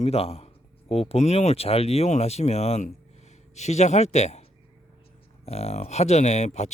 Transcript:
그 법령을 잘 이용을 하시면 시작할 때 화전에.